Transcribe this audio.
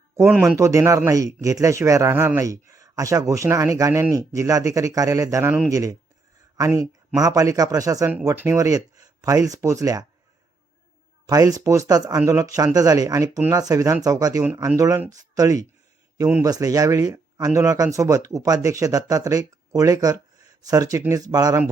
कोण म्हणतो देणार नाही, घेतल्याशिवाय राहणार नाही, अशा घोषणा आणि गाण्यांनी जिल्हाधिकारी कार्यालय दणाणून गेले आणि महापालिका प्रशासन वठणीवर येत फाईल्स पोचल्या. फाईल्स पोचताच आंदोलक शांत झाले आणि पुन्हा संविधान चौकात येऊन आंदोलनस्थळी येऊन बसले. यावेळी आंदोलकांसोबत उपाध्यक्ष दत्तात्रय कोळेकर, सरचिटणीस बाळाराम.